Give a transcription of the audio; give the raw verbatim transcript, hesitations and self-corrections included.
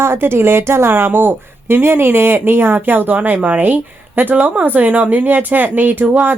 အသစ်တွေလည်းတက်လာတာမို့မြင့်မြတ်အနေနဲ့နေရာပျောက်သွားနိုင်ပါတယ်။လက်တလုံးမှာဆိုရင်တော့မြင့်မြတ်ထက်နေတိုးက